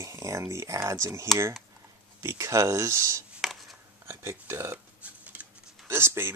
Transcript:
And the ads in here because I picked up this baby.